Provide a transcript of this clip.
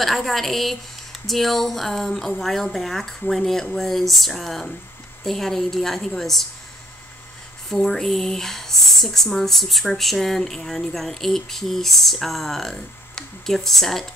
But I got a deal a while back when it was, they had a deal, I think it was for a 6-month subscription, and you got an 8-piece gift set.